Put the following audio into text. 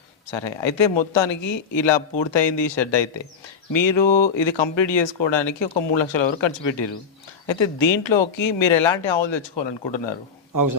సరే, అయితే మొత్తానికి ఇలా పూర్తయింది ఈ షెడ్. అయితే మీరు ఇది కంప్లీట్ చేసుకోవడానికి ఒక 3 లక్షల వరకు ఖర్చు పెట్టారు. అయితే దీంట్లోకి మీరు ఎలాంటి ఆవులు తెచ్చుకోవాలనుకుంటున్నారు?